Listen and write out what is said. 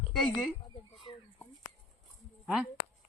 এই যে। হ্যাঁ।